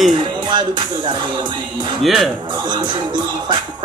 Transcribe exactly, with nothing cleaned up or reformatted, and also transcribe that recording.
And why do people gotta hate on people, man? Yeah. Especially those who fight for.